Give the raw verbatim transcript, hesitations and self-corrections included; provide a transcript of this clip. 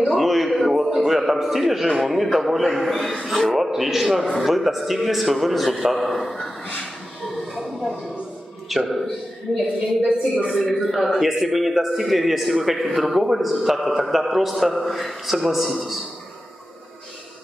Ну и вот вы отомстили же ему, он недоволен. Все отлично, вы достигли своего результата. Че? Нет, я не достигла своего результата. Если вы не достигли, если вы хотите другого результата, тогда просто согласитесь.